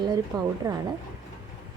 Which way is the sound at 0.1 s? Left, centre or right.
Centre.